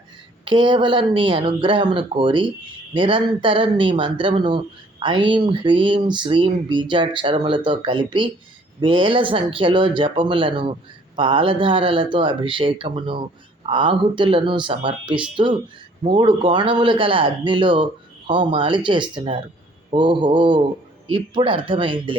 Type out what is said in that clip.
కేవలం నీ అనుగ్రహమును కోరి నిరంతరం నీ మంత్రమును ఐం హ్రీం శ్రీం బీజాక్షరములతో కలిపి వేల సంఖ్యలో జపములను, పాలధారలతో అభిషేకమును, ఆహుతులను సమర్పిస్తూ మూడు కోణములు కల అగ్నిలో హోమాలు చేస్తున్నారు. ఓహో, ఇప్పుడు అర్థమైందిలే.